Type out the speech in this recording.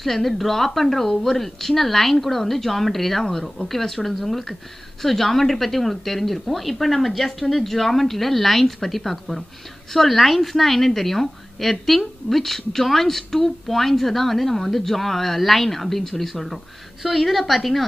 இருந்து ட்ரா பண்ணுற ஒவ்வொரு சின்ன லைன் கூட வந்து ஜாமெட்ரி தான் வரும். ஓகேவா ஸ்டூடெண்ட்ஸ்? உங்களுக்கு ஸோ ஜாமெட்ரி பற்றி உங்களுக்கு தெரிஞ்சிருக்கும். இப்போ நம்ம ஜஸ்ட் வந்து ஜாமெட்ரியில் லைன்ஸ் பற்றி பார்க்க போகிறோம். ஸோ லைன்ஸ்னால் என்ன தெரியும்? A thing which joins two பாயிண்ட்ஸை தான் வந்து நம்ம வந்து லைன் அப்படின்னு சொல்லி சொல்கிறோம். ஸோ இதில் பார்த்தீங்கன்னா